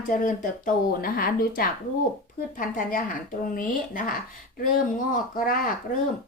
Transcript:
เจริญเติบโตนะคะ ดูจากรูปพืชพันธุ์ธัญญาหารตรงนี้นะคะ เริ่มงอกรากเริ่ม